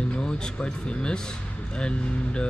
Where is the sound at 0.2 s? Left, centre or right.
Left.